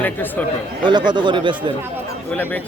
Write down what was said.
একটু ছোট। ওগুলো কত করে বেচলেন? ওগুলা।